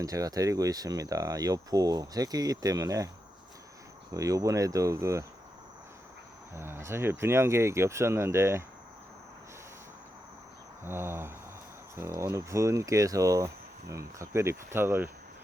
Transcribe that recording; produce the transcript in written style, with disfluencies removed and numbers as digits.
제가 데리고 있습니다. 여포 새끼이기 때문에 요번에도 사실 분양 계획이 없었는데 어느 분께서 각별히 부탁을